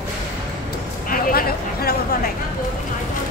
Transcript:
係啦，會幫你。